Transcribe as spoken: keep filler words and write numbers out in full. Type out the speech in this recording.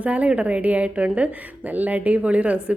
മസാല ഇവിടെ റെഡി ആയിട്ടുണ്ട്. നല്ല അടിപൊളി റെസിപ്പി.